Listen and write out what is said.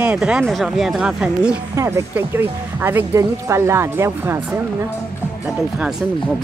Reviendrai, mais je reviendrai en famille avec quelqu'un, avec Denis qui parle l'anglais ou Francine, là. La belle Francine ou mon